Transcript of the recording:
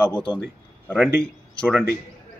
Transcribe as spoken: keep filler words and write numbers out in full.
కాబోతోంది. రండి, చూడండి.